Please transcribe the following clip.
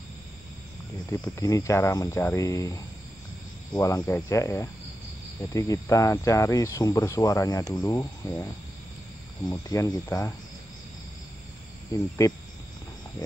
Jadi begini cara mencari walang kecek ya. Jadi kita cari sumber suaranya dulu ya. Kemudian kita intip ya.